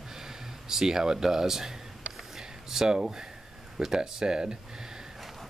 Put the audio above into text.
see how it does. So, with that said,